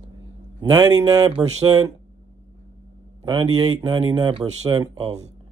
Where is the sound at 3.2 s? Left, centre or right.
Centre.